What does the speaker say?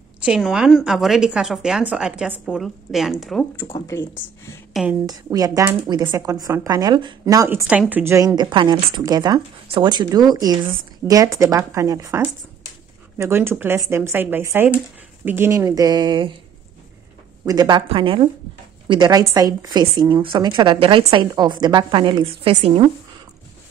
Chain one. I've already cut off the yarn, so I just pull the yarn through to complete. And we are done with the second front panel. Now it's time to join the panels together. So what you do is get the back panel first. We're going to place them side by side, beginning with the back panel, with the right side facing you. So make sure that the right side of the back panel is facing you.